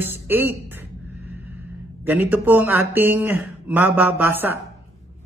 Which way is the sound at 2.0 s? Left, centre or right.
Centre.